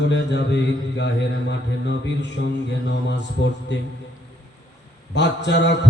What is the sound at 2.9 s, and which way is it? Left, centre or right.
Mantra, left.